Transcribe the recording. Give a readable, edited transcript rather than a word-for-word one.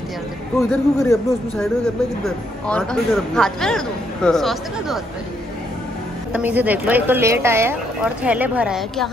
तो इधर क्यों करी अपने उसमें साइड में करना किधर? और हाथ में कर, अपने। हाथ में कर दूं? सॉस निकाल दूं हाथ में। तमीज़ देख लो, एक तो लेट आया है और थैले भर आया है। क्या?